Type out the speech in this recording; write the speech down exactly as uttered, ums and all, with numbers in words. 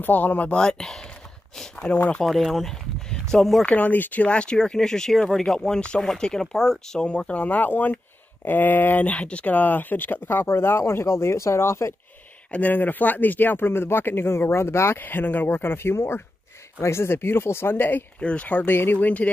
I'm falling on my butt. I don't want to fall down. So I'm working on these two last two air conditioners here. I've already got one somewhat taken apart, so I'm working on that one. And I just gotta finish cutting the copper of that one, take all the outside off it. And then I'm gonna flatten these down, put them in the bucket, and I'm gonna go around the back, and I'm gonna work on a few more. And like I said, it's a beautiful Sunday. There's hardly any wind today.